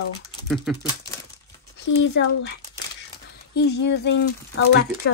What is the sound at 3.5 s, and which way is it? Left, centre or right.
Speech, left.